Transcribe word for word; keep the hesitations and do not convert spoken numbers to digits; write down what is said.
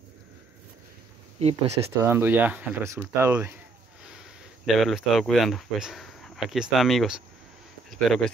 Y pues está dando ya el resultado de, de haberlo estado cuidando. Pues aquí está, amigos. Espero que